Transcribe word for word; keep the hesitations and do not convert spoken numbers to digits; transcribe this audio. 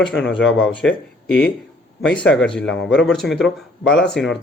પ્રશ્નનો જવાબ આવશે એ મહીસાગર જિલ્લામાં, બરોબર છે મિત્રો? બાલાસિનોર.